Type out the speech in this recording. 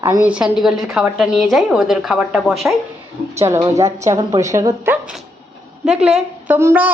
আমি স্যান্ডি গোল্ডের খাবারটা নিয়ে যাই, ওদের খাবারটা বসাই। চলো, ও যাচ্ছে এখন পরিষ্কার করতে। দেখলে তোমরা।